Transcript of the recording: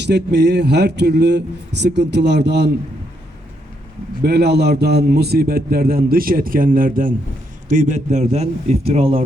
İşletmeyi her türlü sıkıntılardan, belalardan, musibetlerden, dış etkenlerden, gıybetlerden, iftiralardan.